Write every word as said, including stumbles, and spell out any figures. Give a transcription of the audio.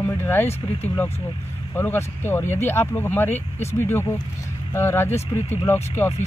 राजेश प्रीति blogs को follow कर सकते हो। और यदि आप लोग हमारे इस वीडियो को राजेश प्रीति ब्लॉग्स के ऑफिस।